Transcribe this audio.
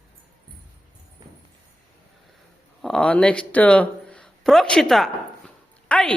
Next Prokshita I.